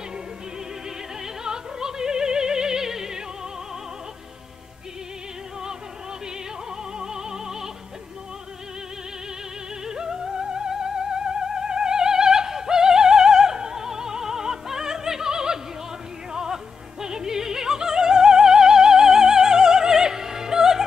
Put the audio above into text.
Gentile labbro mio, il labbro mio non è. Per vergogna mia, per mio dolore.